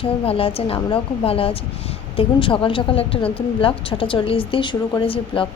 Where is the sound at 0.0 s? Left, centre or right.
Left.